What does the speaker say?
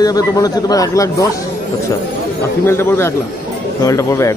যাবে তোমার হচ্ছে তোমার 1,10,000। আচ্ছা। আর ফিমেলটা পড়বে 1 লাখ। ফিমেলটা পড়বে 1।